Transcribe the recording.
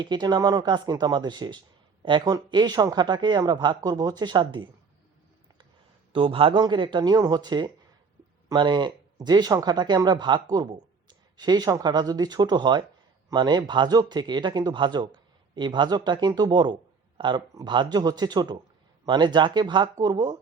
কেটে নামানোর কাজ কিন্তু আমাদের শেষ। এখন এই সংখ্যাটাকেই আমরা ভাগ করব হচ্ছে 7 দিয়ে। তো ভাগ অঙ্কের একটা নিয়ম হচ্ছে, মানে যে সংখ্যাটাকে আমরা ভাগ করব সেই সংখ্যাটা যদি ছোট হয়, মানে ভাজক থেকে, এটা কিন্তু ভাজক, এই ভাজকটা কিন্তু বড় আর ভাজ্য হচ্ছে ছোট, মানে যাকে ভাগ করব।